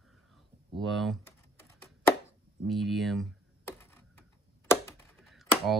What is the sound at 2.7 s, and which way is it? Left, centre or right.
Computer keyboard, centre.